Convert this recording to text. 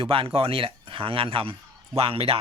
อยู่บ้านก็นี่แหละ หางานทำว่างไม่ได้